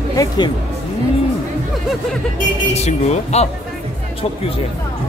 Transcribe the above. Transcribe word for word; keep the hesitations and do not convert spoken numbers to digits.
Hekim. 음. 이 친구. 아, çok güzel.